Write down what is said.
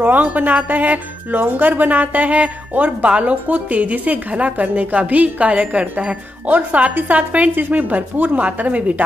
Strong बनाता है, longer बनाता है और बालों को तेजी से घना करने का भी कार्य करता है। और साथ ही साथ फ्रेंड्स इसमें भरपूर मात्रा में